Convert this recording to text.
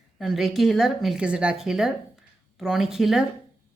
ನಾನು Reiki healer, Melchizedek healer, pranic healer.